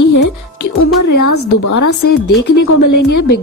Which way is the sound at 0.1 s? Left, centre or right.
Left.